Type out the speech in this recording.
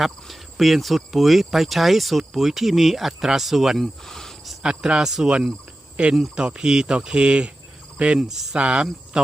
ครับเปลี่ยนสูตรปุ๋ยไปใช้สูตรปุ๋ยที่มีอัตราส่วน N ต่อ P ต่อ K เป็น 3 ต่อ